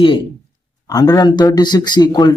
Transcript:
136 equal.